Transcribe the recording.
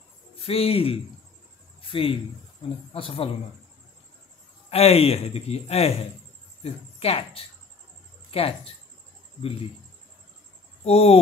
Fail, fail माने असफल होना। ऐ है, देखिए ऐ है, तो कैट, कैट बिल्ली। ओ।